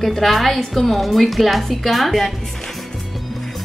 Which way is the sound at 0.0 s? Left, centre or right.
Centre.